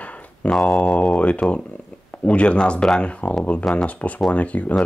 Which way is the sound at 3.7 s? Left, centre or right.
Centre.